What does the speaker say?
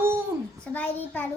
สบายดีป่า